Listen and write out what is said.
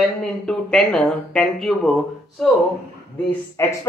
10 into 10, 10 cube. So this